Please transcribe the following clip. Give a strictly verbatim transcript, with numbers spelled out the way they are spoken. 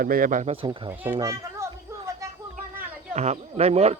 แม่ยายบานมาส่งข่าวส่งน้ำ ครับได้หมด.